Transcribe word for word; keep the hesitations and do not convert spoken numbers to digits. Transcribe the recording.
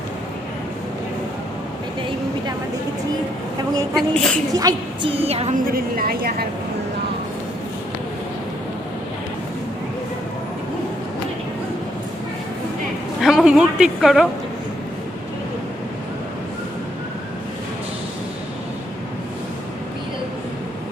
এটা এই মুভিটা আমরা দেখেছি এবং এখানেই দেখেছি। আইচি আলহামদুলিল্লাহ, ইয়া। আমার মুখ ঠিক করো।